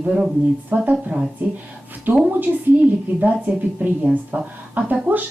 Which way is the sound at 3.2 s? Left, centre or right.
Right.